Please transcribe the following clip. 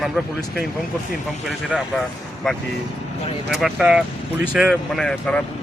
আমরা পুলিশকে ইনফর্ম করছি, ইনফর্ম করে সেটা আমরা বাকি ব্যাপারটা পুলিশে মানে তারা।